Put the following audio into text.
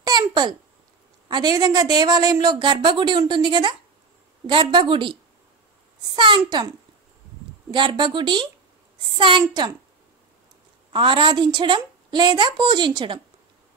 Temple. అదేవిధంగా దేవాలయంలో గర్భగుడి ఉంటుంది కదా, గర్భగుడి శాంక్టమ్. గర్భగుడి శాంక్టమ్. ఆరాధించడం లేదా పూజించడం.